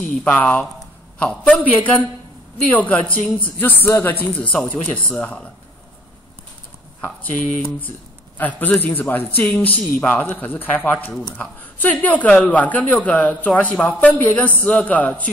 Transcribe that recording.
胞，好，分别跟六个精子，就12个精子受精，我写12好了。好，精子，哎，不是精子，不好意思，精细胞，这可是开花植物呢。哈，所以六个卵跟六个中央细胞分别跟12个去。